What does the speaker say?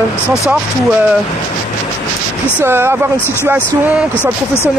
s'en sorte ou puisse avoir une situation, que ce soit professionnelle.